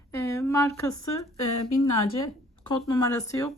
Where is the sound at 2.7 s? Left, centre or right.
Centre.